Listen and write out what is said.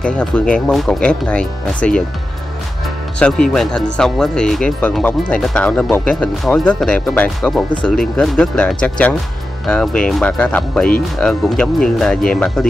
Cái phương án móng cột ép này xây dựng. Sau khi hoàn thành xong thì cái phần móng này nó tạo nên một cái hình khối rất là đẹp các bạn, có một cái sự liên kết rất là chắc chắn về mặt thẩm mỹ cũng giống như là về mặt.